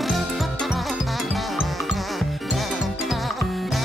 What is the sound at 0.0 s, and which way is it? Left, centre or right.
Music, centre.